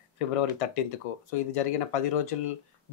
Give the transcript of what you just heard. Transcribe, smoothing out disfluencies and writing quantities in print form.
ఫిబ్రవరి 13కు. So ఇది జరిగిన 10 రోజులు.